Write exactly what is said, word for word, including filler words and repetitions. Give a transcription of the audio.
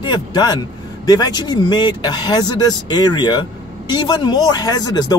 They have done, they've actually made a hazardous area even more hazardous. The